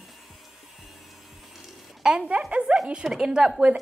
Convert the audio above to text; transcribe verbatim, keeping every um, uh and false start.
And that is it. You should end up with